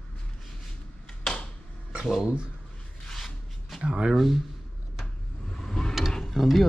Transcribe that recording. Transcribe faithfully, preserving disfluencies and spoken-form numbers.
Clothes, iron. And on the